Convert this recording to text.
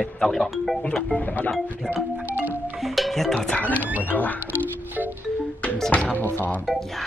一到就我哋個門口啦，53號房。